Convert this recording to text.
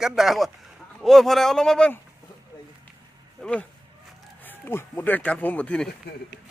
กัดดากว่ะโอ้ยพอแล้วเอาลงมาเบิ่ง เอาเบิ่ง อุ้ยมดแดงกัดผมหมดที่นี่